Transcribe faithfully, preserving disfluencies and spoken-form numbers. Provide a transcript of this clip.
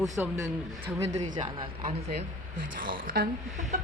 볼 수 없는 장면들이지 않아, 않으세요? 저간.